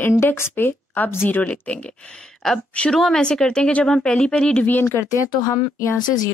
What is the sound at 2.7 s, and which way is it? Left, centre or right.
Speech, centre.